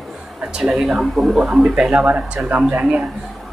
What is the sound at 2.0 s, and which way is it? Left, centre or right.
Speech, right.